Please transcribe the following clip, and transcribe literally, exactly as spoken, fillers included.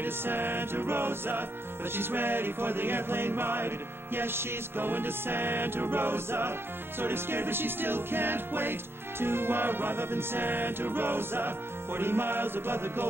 To Santa Rosa, but she's ready for the airplane ride. Yes, she's going to Santa Rosa. Sort of scared, but she still can't wait to arrive up in Santa Rosa, forty miles above the Golden.